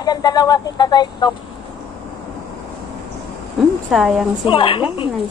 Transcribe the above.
Yan dalawa sila sa ito. Sayang si Lola.